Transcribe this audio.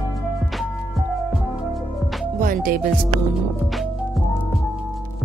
1 tablespoon.